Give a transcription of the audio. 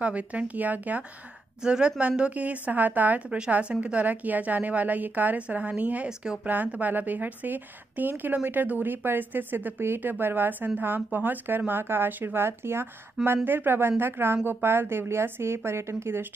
का वितरण किया गया। जरूरतमंदों की सहायतार्थ प्रशासन के द्वारा किया जाने वाला ये कार्य सराहनीय है। इसके उपरांत बालाबेहट से 3 किलोमीटर दूरी पर स्थित सिद्धपीठ बरवासन धाम पहुंचकर मां का आशीर्वाद लिया। मंदिर प्रबंधक रामगोपाल देवलिया से पर्यटन की दृष्टि।